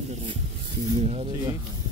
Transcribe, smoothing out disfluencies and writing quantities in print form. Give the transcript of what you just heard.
Sí.